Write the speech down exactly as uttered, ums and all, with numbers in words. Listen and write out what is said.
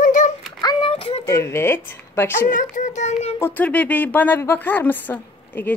Oturdum. Anne oturdum. Evet. Bak şimdi. Anne oturdu annem. Otur bebeğim, bana bir bakar mısın? Ege.